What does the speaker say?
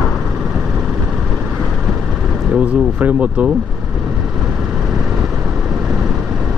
Eu uso o freio motor.